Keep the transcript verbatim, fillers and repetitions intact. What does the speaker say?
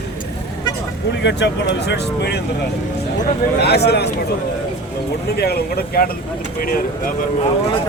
கூலி கட்சா போன விசாரிச்சு போயிட்டே வந்துடுறாங்க. காசு ஒன்றும் கேட்கல, உங்க கூட கேட்டது கொடுத்துட்டு போயிட்டே இருக்கு வியாபாரமே.